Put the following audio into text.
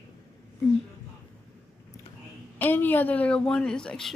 Any other little one is actually.